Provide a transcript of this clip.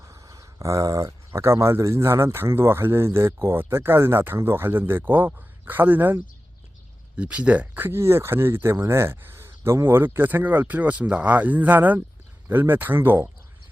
아까 말대로 인산은 당도와 관련이 되어 있고, 때깔이나 당도와 관련되어 있고, 카리는 이 비대 크기에 관여이기 때문에 너무 어렵게 생각할 필요가 없습니다. 아, 인산은 열매 당도,